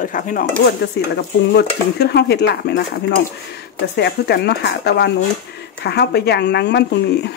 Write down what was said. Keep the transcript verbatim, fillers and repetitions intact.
เลยค่ะพี่น้องรวนจะสิแล้วก็ปรุงรสกินคือเฮาเฮ็ดลาบเนี่ยนะคะพี่น้องจะแซ่บคือกันเนาะค่ะแต่ว่าหนูถ้าเฮาไปย่างหนังมันตรงนี้